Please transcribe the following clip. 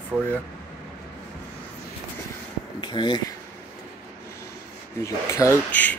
For you. Okay. Here's your couch.